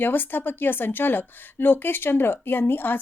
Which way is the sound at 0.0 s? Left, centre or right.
Left.